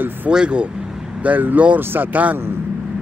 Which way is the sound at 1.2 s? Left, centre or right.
Right.